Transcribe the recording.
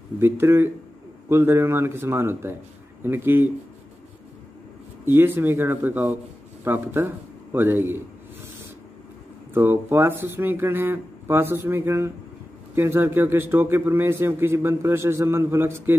भीतर कुल द्रव्यमान के समान होता है, यानी कि ये समीकरण पर प्राप्त हो जाएगी। तो पार्श्व समीकरण है, पार्श्व समीकरण के अनुसार क्या होगा, स्टोक के प्रमेय से किसी बंद पृष्ठ से संबंध फ्लक्स के।